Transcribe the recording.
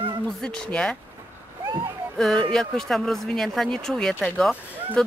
Muzycznie jakoś tam rozwinięta, nie czuję tego. To